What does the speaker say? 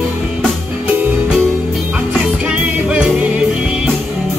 I just can't wait.